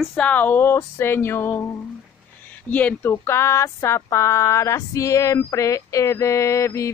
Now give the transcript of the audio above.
Oh Señor, y en tu casa para siempre he de vivir.